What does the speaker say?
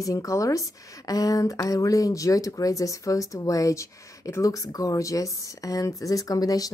Colors, and I really enjoy to create this first wedge. It looks gorgeous, and this combination.